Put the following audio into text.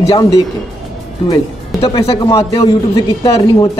Exam दे के 12th। कितना पैसा कमाते हो यूट्यूब से, कितना अर्निंग होता।